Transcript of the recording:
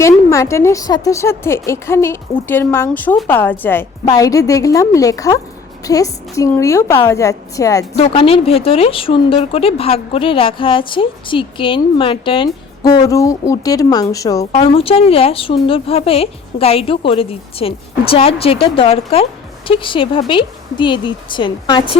Chicken মাটনের সাথে সাথে এখানে উটের মাংসও পাওয়া যায়। বাইরে দেখলাম লেখা ফ্রেশ চিংড়িও পাওয়া যাচ্ছে আজ। দোকানের ভেতরে সুন্দর করে ভাগ করে রাখা আছে চিকেন, মাটন, গরু, উটের মাংস। কর্মচারীরা সুন্দরভাবে গাইডও করে দিচ্ছেন, যার যেটা দরকার ঠিক সেভাবেই দিয়ে দিচ্ছেন। মাছের।